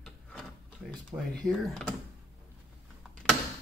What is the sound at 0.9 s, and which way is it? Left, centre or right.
Speech, centre.